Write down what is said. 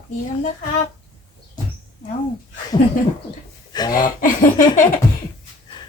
ดีนำนะครับ เอ้า ครับ